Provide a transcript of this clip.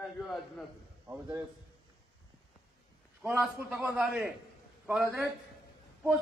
Viola Dumneavoastră. Am înțeles. Școala ascultă comanda la mine. Școală drept.